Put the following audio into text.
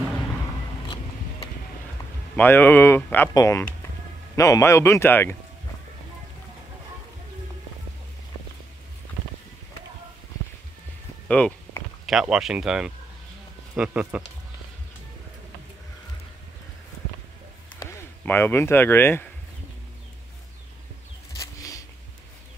Mayo Apon. No, Mayo Buntag. Oh, cat washing time. Mayo Buntag, Ray.